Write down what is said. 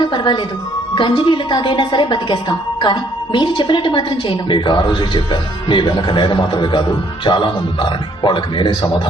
పర్వాలేదు, గంజి నీళ్లు తాగైనా సరే బతికేస్తాం. కానీ మీరు చెప్పినట్టు మాత్రం చేయను. నీకు ఆ రోజే చెప్పాను, నీ వెనక నేను మాత్రమే కాదు చాలా మంది ఉన్నారని. వాళ్ళకి నేనే సమాధానం.